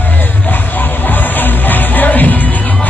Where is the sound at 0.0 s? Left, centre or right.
Left.